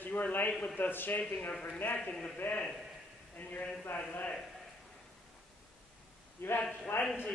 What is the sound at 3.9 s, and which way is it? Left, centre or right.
Speech, left.